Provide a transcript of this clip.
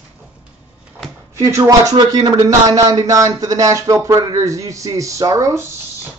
Future Watch rookie number to 999 for the Nashville Predators, Juuse Saros.